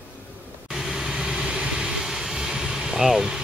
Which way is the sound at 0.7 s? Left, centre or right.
Centre.